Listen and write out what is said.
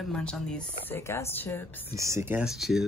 Munch on these sick ass chips. These sick ass chips.